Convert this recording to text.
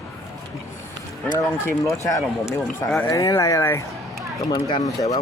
ผมจะลองชิมรสชาติของผมที่ผมสั่ง อันนี้อะไรอะไร ก็เหมือนกันแต่ว่า